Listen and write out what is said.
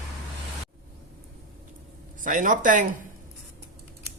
ใส่น็อตแต่ง